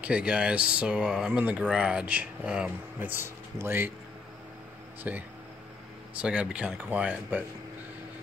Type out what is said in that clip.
Okay guys, so I'm in the garage. It's late, see, so I gotta be kind of quiet, but